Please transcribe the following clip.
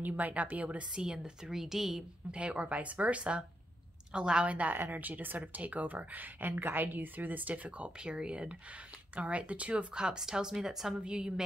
You might not be able to see in the 3D, okay, or vice versa, allowing that energy to sort of take over and guide you through this difficult period. All right, the Two of Cups tells me that some of you, you may